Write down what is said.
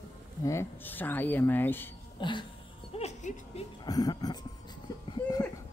Hè? Saaie meis.